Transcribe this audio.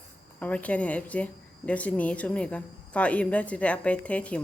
เอาไว้แค่นี้ FC เดี๋ยวสิหนีซุมนี้ก่อน ฟ้าวอิ่มเด้อ สิได้เอาไปเทถิ่ม